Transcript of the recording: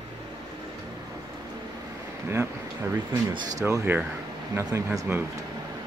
Yep, everything is still here. Nothing has moved.